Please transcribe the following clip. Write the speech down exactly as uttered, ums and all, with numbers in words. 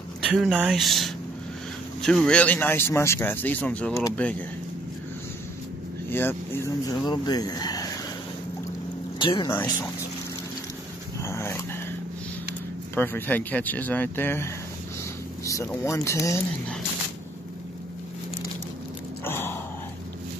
Two nice, two really nice muskrats. These ones are a little bigger. Yep, these ones are a little bigger. Two nice ones. All right. Perfect head catches right there. Set a one ten. And oh.